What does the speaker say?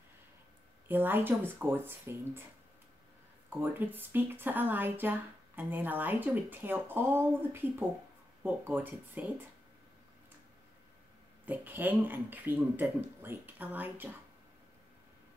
Elijah was God's friend. God would speak to Elijah, and then Elijah would tell all the people what God had said. The king and queen didn't like Elijah.